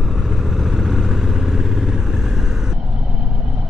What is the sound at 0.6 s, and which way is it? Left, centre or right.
Vehicle, centre.